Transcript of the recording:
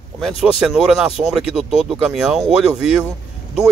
Comendo sua cenoura na sombra aqui do todo do caminhão, olho vivo.